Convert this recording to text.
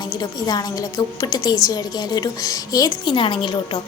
ഇതാണെങ്കിലൊക്കെ ഉപ്പിട്ട് തേച്ച് കഴുകിയാലൊരു ഏത് മീനാണെങ്കിലും കേട്ടോ.